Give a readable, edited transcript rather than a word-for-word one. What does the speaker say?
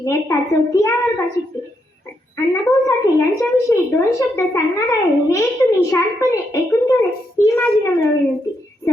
इयत्ता चौथी या वर्गात शिकते. अण्णाभाऊ साठे यांच्याविषयी दोन शब्द सांगणार आहे. हे तुम्ही शांतपणे ऐकून घ्यावे ही माझी नम्र विनंती.